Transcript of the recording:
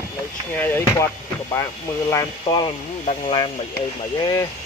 នៅឆ្ងាយអីគាត់ពិបាកមើលឡានផ្ទាល់មិនដឹងឡានមិនអីមិនទេ។